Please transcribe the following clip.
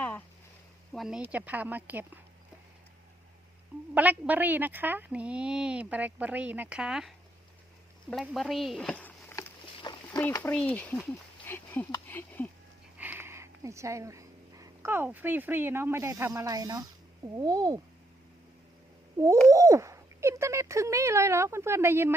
วันนี้จะพามาเก็บ แบล็คเบอรี่นะคะ นี่แบล็คเบอรี่นะคะ แบล็คเบอรี่ ฟรีฟรี ไม่ใช่ ก็ฟรีฟรีเนาะไม่ได้ทำอะไรเนาะโอ้ โห อินเทอร์เน็ตถึงนี่เลยเหรอ เพื่อนๆได้ยินไหม